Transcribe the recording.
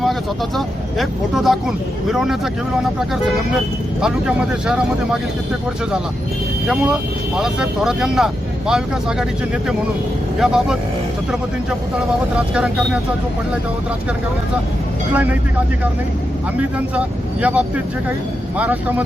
मागे स्वतःचा एक फोटो दाखवून मिरवण्याचा केविलवाणा प्रकार संगमनेर तालुक्यामध्ये, शहरामध्ये मागील कित्येक वर्ष झाला. त्यामुळं बाळासाहेब थोरात यांना महाविकास आघाडीचे नेते म्हणून याबाबत, छत्रपतींच्या पुतळ्याबाबत राजकारण करण्याचा, जो पडलाय त्याबाबत राजकारण करण्याचा कुठलाही नैतिक अधिकार नाही. आम्ही त्यांचा या बाबतीत जे काही महाराष्ट्रामध्ये.